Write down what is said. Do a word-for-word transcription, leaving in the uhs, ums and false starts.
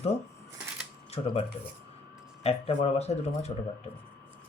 দুটো ছোটো পার্ট নেবো, একটা বড় বাসায় দুটো মা ছোটো পার্ট নেবো।